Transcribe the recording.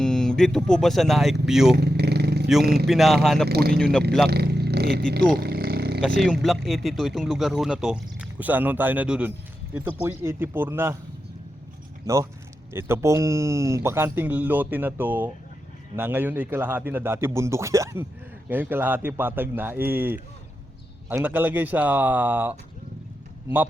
Dito po ba sa Naic View, yung pinahanap po ninyo na Block 82? Kasi yung Block 82, itong lugar ho na to, kung saan ho tayo na doon, ito po yung 84 na. No? Ito pong bakanting lote na to, na ngayon ay kalahati na, dati bundok yan. Ngayon kalahati patag na. Eh, ang nakalagay sa map.